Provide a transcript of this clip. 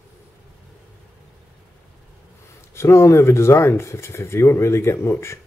So not only have they designed 50-50, you won't really get much.